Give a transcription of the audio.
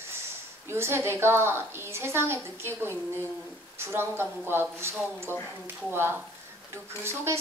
요새 내가 이 세상에 느끼고 있는 불안감과 무서움과 공포와 그리고 그 속에서.